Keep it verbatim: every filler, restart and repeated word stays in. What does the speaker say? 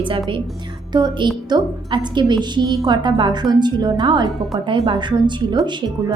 যাবে। তো এই তো আজকে বেশি কটা বাসন ছিল না, অল্প কটাই বাসন ছিল, সেগুলো।